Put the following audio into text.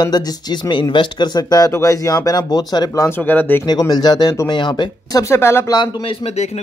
बंदा जिस चीज़ में इन्वेस्ट कर सकता है। तो गाइस यहाँ पे ना बहुत सारे प्लान्स वगैरह देखने को मिल जाते हैं तुम्हें। यहाँ पे सबसे पहला प्लान तुम्हें इसमें देखने